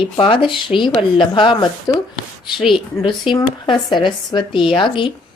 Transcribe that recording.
ಶ್ರೀಪಾದ ಶ್ರೀವಲ್ಲಭ ಮತ್ತು ಶ್ರೀ ನೃಸಿಂಹ ಸರಸ್ವತಿಯಾಗಿ.